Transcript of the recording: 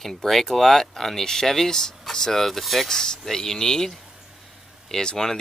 Can break a lot on these Chevys, so the fix that you need is one of